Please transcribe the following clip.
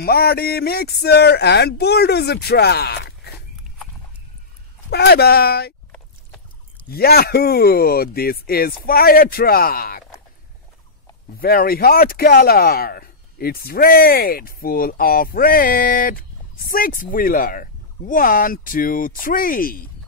Muddy mixer and bulldozer truck. Bye bye. Yahoo! This is fire truck. Very hot color. It's red, full of red. Six-wheeler. 1, 2, 3.